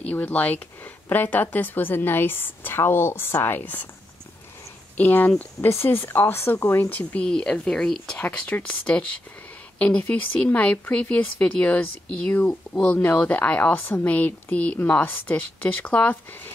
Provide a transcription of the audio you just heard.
You would like, but I thought this was a nice towel size. And this is also going to be a very textured stitch. And if you've seen my previous videos, you will know that I also made the moss stitch dishcloth.